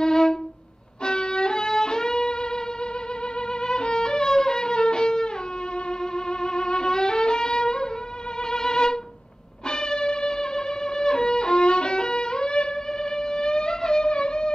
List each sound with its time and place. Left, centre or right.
0.0 s music: left
5.9 s violin: left
9.7 s music: left